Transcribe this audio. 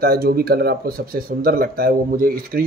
है, जो भी कलर आपको सबसे सुंदर लगता है वो मुझे स्क्रीन।